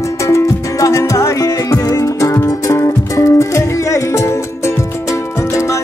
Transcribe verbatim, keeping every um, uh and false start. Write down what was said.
La la yeah yeah. Hey yeah yeah.